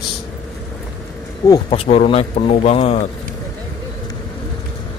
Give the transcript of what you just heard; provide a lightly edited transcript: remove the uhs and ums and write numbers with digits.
Pas baru naik penuh banget.